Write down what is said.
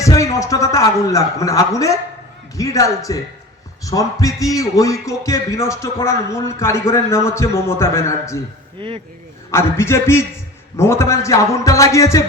ওই নষ্টতাতে আগুন মানে আগুনে ঘি ঢালছে। সম্প্রীতি ঐক্যকে বিনষ্ট করার মূল কারিগরের নাম হচ্ছে মমতা ব্যানার্জি। আর বিজেপি মমতা ব্যানার্জি আগুনটা লাগিয়েছে।